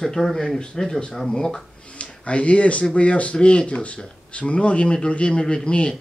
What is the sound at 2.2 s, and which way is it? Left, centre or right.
Speech, left.